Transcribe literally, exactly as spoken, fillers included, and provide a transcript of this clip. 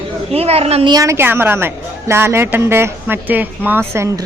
നീ വരണം, നീയാണ് ക്യാമറാമാൻ. ലാലേട്ടന്റെ മറ്റേ മാസ് എൻട്രി.